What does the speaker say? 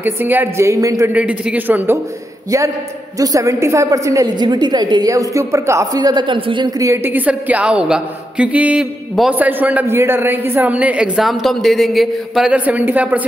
सिंह यार JEE main 2023 के student हो यार, जो 75% एलिजिबिलिटी क्राइटेरिया है उसके ऊपर काफी ज्यादा कंफ्यूजन क्रिएट है कि सर क्या होगा, क्योंकि बहुत सारे स्टूडेंट अब ये डर रहे हैं कि सर हमने एग्जाम तो हम दे देंगे पर अगर 75%